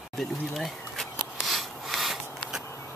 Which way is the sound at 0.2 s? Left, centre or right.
Centre.